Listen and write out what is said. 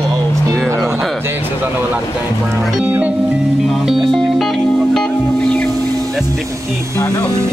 Old school. Yeah. I know a lot of Jacksons, I know a lot of James Brown. That's a different key. I know.